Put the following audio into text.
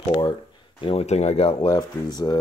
part. The only thing I got left is